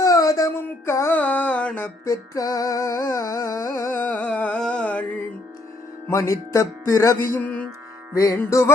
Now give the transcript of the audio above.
பாதமும் காணப் பெற்றாள். மனித்த பிறவியும் வேண்டுவ.